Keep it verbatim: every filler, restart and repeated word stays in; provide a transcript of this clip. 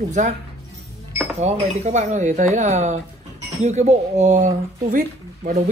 Lục giác. Đó, vậy thì các bạn có thể thấy là như cái bộ tu vít và đầu vít.